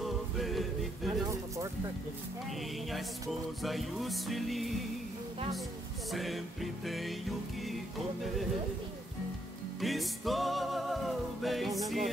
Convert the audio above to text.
Ah, não, a porta tá aqui. Minha esposa e os filhinhos sempre têm o que comer. Estou bem.